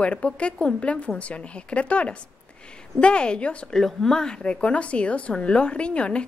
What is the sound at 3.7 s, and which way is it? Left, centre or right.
A woman's voice, centre.